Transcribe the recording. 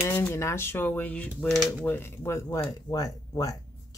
You're not sure where you, where, what.